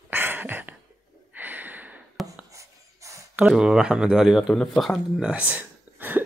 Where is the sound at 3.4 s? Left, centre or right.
Centre.